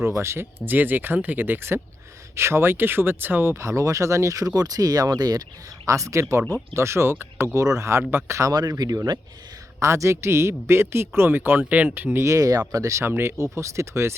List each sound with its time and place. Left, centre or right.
0.2 s speech: right
0.6 s speech: right
5.8 s speech: right
8.8 s speech: right
9.8 s speech: right
12.2 s speech: right
13.1 s speech: right